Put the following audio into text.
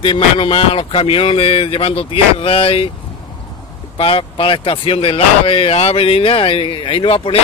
Mano más a los camiones llevando tierra y para la estación del AVE ni nada, ahí no va a poner.